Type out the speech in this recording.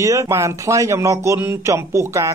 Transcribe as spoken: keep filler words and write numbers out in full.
បានថ្លែងអំណរគុណចំពោះការ